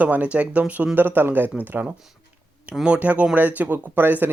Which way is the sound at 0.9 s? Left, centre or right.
Right.